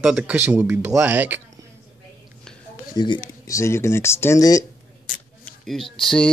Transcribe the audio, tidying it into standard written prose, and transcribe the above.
Thought the cushion would be black. You can see you can extend it. You see.